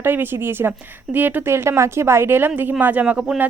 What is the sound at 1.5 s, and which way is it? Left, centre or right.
A woman's voice, right.